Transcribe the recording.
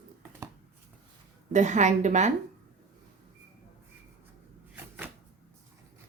The Hanged Man.